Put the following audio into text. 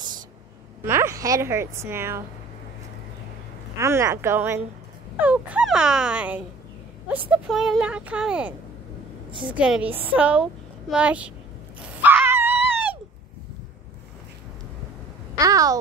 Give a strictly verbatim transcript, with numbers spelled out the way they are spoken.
My head hurts now. I'm not going. Oh, come on. What's the point of not coming? This is gonna be so much fun! Ow.